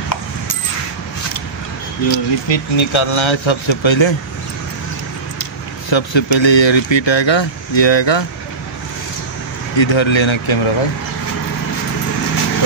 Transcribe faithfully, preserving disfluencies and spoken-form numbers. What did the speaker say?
ये रिपीट निकालना है सबसे पहले। सबसे पहले ये रिपीट आएगा, ये आएगा, इधर लेना कैमरा भाई।